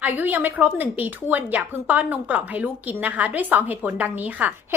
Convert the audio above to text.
อายุยังไม่ครบ 1 ปีถ้วนอย่าเพิ่งป้อนนมกล่องให้ลูกกินนะคะ ด้วย 2 เหตุผลดังนี้ค่ะ